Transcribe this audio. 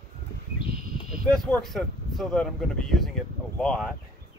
If this works so that I'm going to be using it a lot,